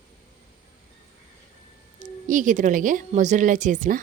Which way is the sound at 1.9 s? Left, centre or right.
Right.